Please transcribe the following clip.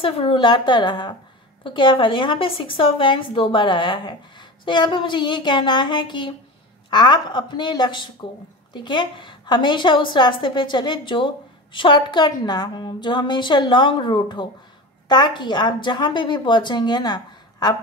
सिर्फ रुलाता रहा तो क्या फ़ायदा। यहाँ पे six of wands दो बार आया है। तो यहाँ पे मुझे ये कहना है कि आप अपने लक्ष्य को, ठीक है, हमेशा उस रास्ते पे चले जो शॉर्टकट ना हो, जो हमेशा लॉन्ग रूट हो, ताकि आप जहाँ पे भी पहुँचेंगे ना, आप।